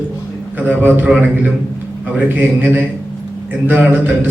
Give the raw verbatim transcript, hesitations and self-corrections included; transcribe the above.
കഥാപാത്രമാണെങ്കിലും അവരൊക്കെ എങ്ങനെ, എന്താണ് തന്റെ.